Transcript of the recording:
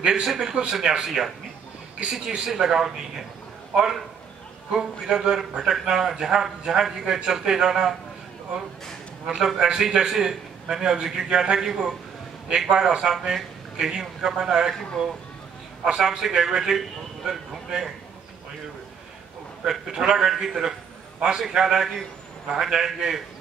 दिल से बिल्कुल सन्यासी आदमी, किसी चीज़ से लगाव नहीं है और खूब इधर उधर भटकना, जहाँ जहाँ जी गए चलते जाना, और मतलब ऐसे ही जैसे मैंने अब जिक्र किया था कि वो एक बार आसाम में कहीं उनका मन आया कि वो आसाम से गए हुए थे उधर घूमने पिथौरागढ़ की तरफ, वहाँ से ख्याल आया कि वहाँ जाएंगे।